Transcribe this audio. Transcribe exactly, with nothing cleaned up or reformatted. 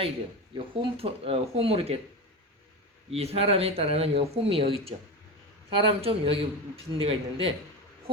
이 홈, 어, 홈으로 이렇게 이 사람에 따르면 이 홈이 여기 있죠. 사람 좀 여기 빈 데가 있는데.